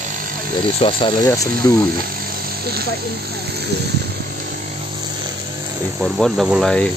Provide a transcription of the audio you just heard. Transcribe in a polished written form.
Jadi suasananya sendu. Ini pohon-pohon udah mulai.